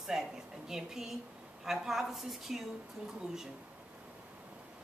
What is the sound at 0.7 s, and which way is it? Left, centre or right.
A woman's voice, centre.